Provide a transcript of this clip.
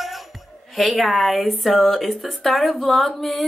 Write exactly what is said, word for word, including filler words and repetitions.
Hey guys, so it's the start of Vlogmas.